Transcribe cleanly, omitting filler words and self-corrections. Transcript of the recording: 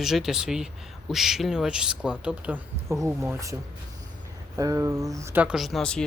Освіжити свій ущільнювач скла, тобто гуму оцю. Також у нас є.